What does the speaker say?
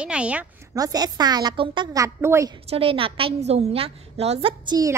Này á, nó sẽ xài là công tắc gạt đuôi, cho nên là canh dùng nhá, nó rất chi là.